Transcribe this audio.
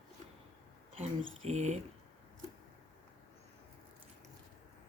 Təmizləyib.